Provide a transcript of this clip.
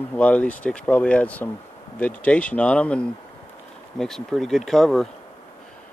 A lot of these sticks probably had some vegetation on them and make some pretty good cover.